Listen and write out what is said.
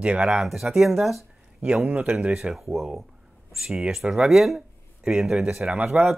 Llegará antes a tiendas y aún no tendréis el juego. Si esto os va bien, evidentemente será más barato.